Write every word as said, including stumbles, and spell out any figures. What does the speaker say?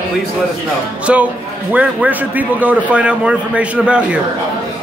Please let us know. So where, where should people go to find out more information about you?